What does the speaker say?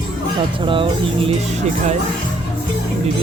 তাছাড়াও ইংলিশ শেখায়। বিভিন্ন।